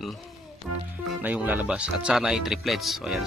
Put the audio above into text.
Na yung lalabas at sana ay triplets. So ayan.